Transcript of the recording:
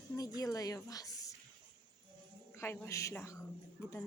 Неділею вас. Хай ваш шлях буде.